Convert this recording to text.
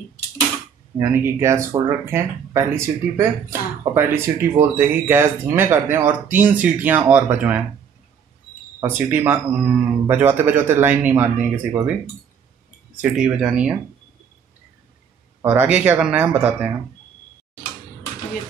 यानी कि gas full रखें पहली सीटी पे, और पहली सीटी बोलते ही गैस धीमे कर दें और 3 सीटियाँ और बजवाएं। और सीटी बजवाते बजवाते लाइन नहीं मारनी है किसी को भी, सीटी बजानी है। और आगे क्या करना है हम बताते हैं। ये।